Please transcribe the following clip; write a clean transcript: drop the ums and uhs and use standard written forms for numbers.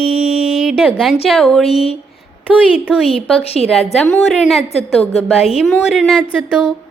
ढगांच्या ओळी. Thuy Thuy पक्षी राजा मोर नाचतो ग बाई, मोर नाचतो.